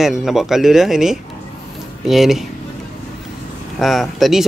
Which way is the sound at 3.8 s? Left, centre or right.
Centre.